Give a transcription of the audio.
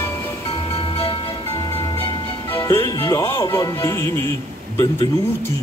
E là, bambini, benvenuti.